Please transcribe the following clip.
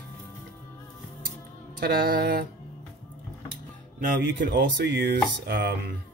Ta-da! Now you can also use